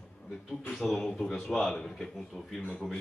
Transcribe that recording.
Tutto è stato molto casuale, perché appunto film come